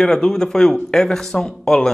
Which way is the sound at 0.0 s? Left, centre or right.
Centre.